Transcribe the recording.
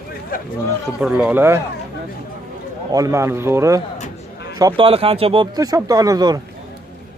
Super lola. Olmani zo'ri. Shaftoli qancha bo'pti? Shaftoli zo'ri.